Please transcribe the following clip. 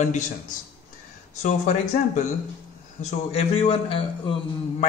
Conditions. So for example, so everyone might